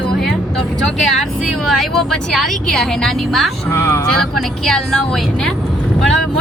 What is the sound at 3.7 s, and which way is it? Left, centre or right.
Speech, left.